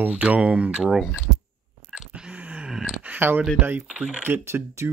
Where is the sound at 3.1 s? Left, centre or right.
Right.